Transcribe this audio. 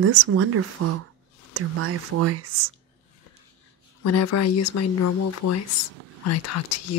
This wonderful through my voice. Whenever I use my normal voice when I talk to you,